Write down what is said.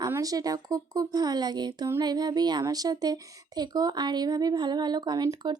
আমার সেটা খুব খুব ভালো লাগে। তোমরা এভাবেই আমার সাথে থেকো আর এভাবেই ভালো ভালো কমেন্ট করতে।